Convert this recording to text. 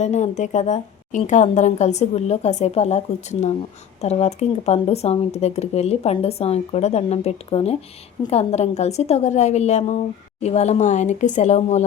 అంతే కదా. ఇంకా అందరం కలిసి గుళ్ళో కాసేపు అలా కూర్చున్నాము. తర్వాతకి ఇంకా పండు స్వామి ఇంటి దగ్గరికి వెళ్ళి పండు స్వామికి కూడా దండం పెట్టుకొని ఇంకా అందరం కలిసి తొగర్రాయి వెళ్ళాము. ఇవాళ మా ఆయనకి సెలవు మూల.